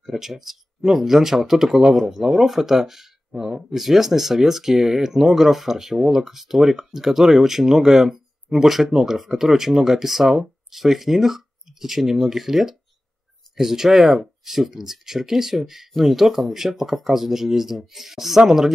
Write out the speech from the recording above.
карачаевцев. Ну, для начала, кто такой Лавров? Лавров — это известный советский этнограф, археолог, историк, который очень многое, ну, больше этнограф, который очень много описал в своих книгах в течение многих лет, изучая всю, в принципе, Черкесию, ну, не только, он вообще по Кавказу даже ездил. Сам он родился